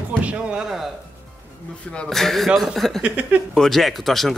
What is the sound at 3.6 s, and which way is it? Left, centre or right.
Speech, centre.